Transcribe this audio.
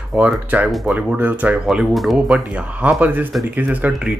और चाहे वो बॉलीवुड हो चाहे हॉलीवुड हो, बट यहाँ पर जिस तरीके से इसका ट्रीटमेंट।